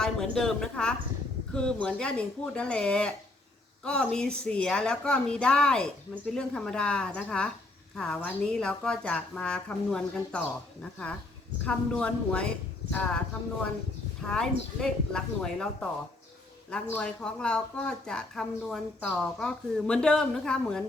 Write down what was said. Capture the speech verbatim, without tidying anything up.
เหมือนเดิมนะคะ คือเหมือนย่าหนิงพูดนั่นแหละ ก็มีเสียแล้วก็มีได้ มันเป็นเรื่องธรรมดานะคะ ค่ะวันนี้เราก็จะมาคำนวณกันต่อนะคะคำนวณหวยอ่าคำนวณท้ายเลขหลักหน่วยเราต่อ หลักหน่วยของเราก็จะคำนวณต่อก็คือเหมือนเดิมนะคะ เหมือน